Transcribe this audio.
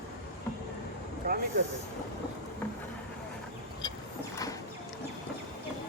काम ही कर रहे हैं।